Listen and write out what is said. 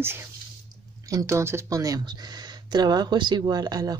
Entonces ponemos trabajo es igual a la